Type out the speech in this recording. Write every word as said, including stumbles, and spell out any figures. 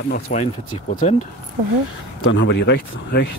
Noch zweiundvierzig Prozent. Mhm. Dann haben wir die rechts, rechts.